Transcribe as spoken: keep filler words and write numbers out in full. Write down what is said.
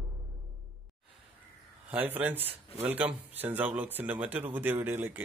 Hi friends, welcome ഷെൻസ വ്ലോഗ്സിന്റെ മറ്റൊരു പുതിയ വീഡിയോയിലേക്ക്.